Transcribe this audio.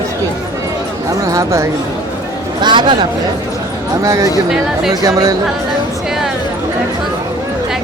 আপনার হাত আয় কিন্তু। আগান আপনি। আমি আগে কি আপনার ক্যামেরা এলো। ভালো লাগছে। আর এখন।